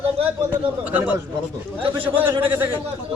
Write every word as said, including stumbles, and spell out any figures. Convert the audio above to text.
চব্বিশশো পঞ্চাশ টাকা।